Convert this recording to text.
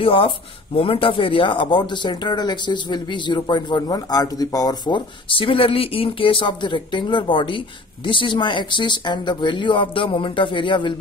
Of moment of area about the centroidal axis will be 0.11 r to the power 4. Similarly, in case of the rectangular body, this is my axis and the value of the moment of area will